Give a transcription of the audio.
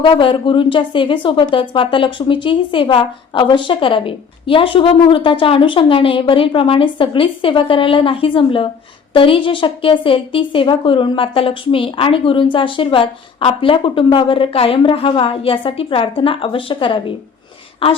योगावर गुरूंच्या सेवेसोबतच माता लक्ष्मीचीही सेवा अवश्य करावी. या शुभ मुहूर्ताच्या अनुषंगाने वरीलप्रमाणे सगळीच सेवा करायला नाही जमलं तरी जे शक्य असेल ती सेवा करून माता लक्ष्मी आणि गुरूंचा आशीर्वाद आपल्या कुटुंबावर कायम राहावा यासाठी प्रार्थना अवश्य करावी.